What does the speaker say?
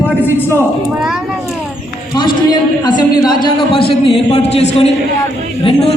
46లో constituent assembly రాజ్యాంగ పరిషత్ని ఏర్పాటు చేసుకొని రెండు.